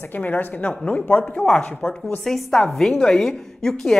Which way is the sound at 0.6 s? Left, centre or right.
Centre.